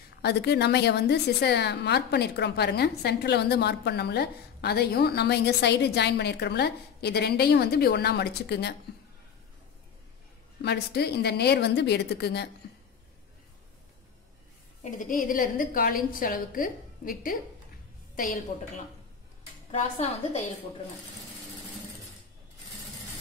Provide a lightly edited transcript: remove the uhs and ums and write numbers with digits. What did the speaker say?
அதுக்கு நம்ம இங்கே வந்து சிச மார்க் பண்ணியிருக்கிறோம் பாருங்கள். சென்டரில் வந்து மார்க் பண்ணோம்ல, அதையும் நம்ம இங்கே சைடு ஜாயின் பண்ணியிருக்கிறோம்ல, இது ரெண்டையும் வந்து இப்படி ஒன்றா மடிச்சுக்குங்க. மடிச்சுட்டு இந்த நேர் வந்து இப்படி எடுத்துக்குங்க. எடுத்துட்டு இதிலிருந்து 1/4 இன்ச் அளவுக்கு விட்டு தையல் போட்டுக்கலாம். கிராஸாக வந்து தையல் போட்டுருங்க.